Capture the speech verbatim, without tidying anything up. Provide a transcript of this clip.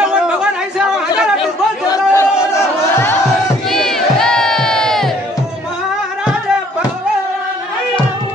भगवान ऐसे हजार बोल। महाराज।